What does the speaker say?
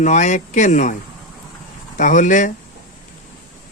9 একে 9। তাহলে।